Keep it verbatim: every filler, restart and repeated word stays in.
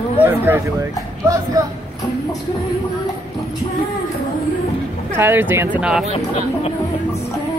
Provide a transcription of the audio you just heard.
You have crazy legs. Tyler's dancing off.